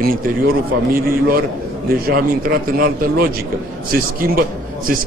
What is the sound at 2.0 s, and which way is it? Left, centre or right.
A man's voice, right.